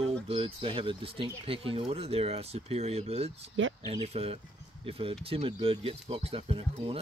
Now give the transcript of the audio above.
All birds, they have a distinct pecking order. There are superior birds. Yep. And if a timid bird gets boxed up in a corner,